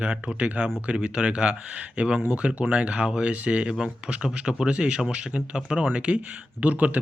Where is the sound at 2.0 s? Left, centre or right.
Right.